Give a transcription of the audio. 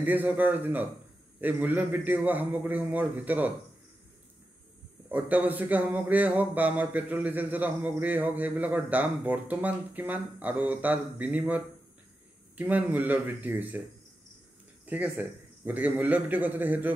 NDA চৰকাৰৰ দিনত এই মূল্য বৃদ্ধি হোৱা সামগ্ৰীসমূহৰ ভিতৰত অত্যাৱশ্যকীয় সামগ্ৰীয়ে হওক বা আমাৰ পেট্ৰল ডিজেলজাত সামগ্ৰীয়ে হওক, সেইবিলাকৰ দাম বৰ্তমান কিমান আৰু তাৰ বিনিময়ত কিমান মূল্য বৃদ্ধি হৈছে, ঠিক আছে। গতিকে মূল্য বৃদ্ধিৰ কথাটো সেইটো।